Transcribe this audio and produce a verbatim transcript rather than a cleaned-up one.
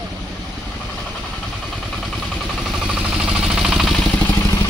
(no speech)